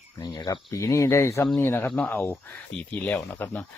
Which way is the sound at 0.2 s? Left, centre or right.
Left.